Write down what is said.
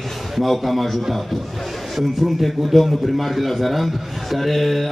M-au cam ajutat. În frunte cu domnul primar de la Zarand, care